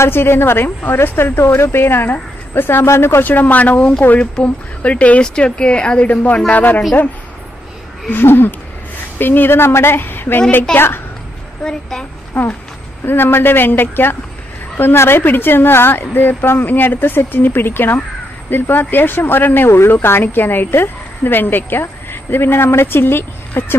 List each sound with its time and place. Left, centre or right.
0.1 s speech: left
3.3 s a man's voice: left
4.2 s speech: left
5.2 s speech: left
8.1 s speech: left
12.4 s speech: left
13.0 s speech: left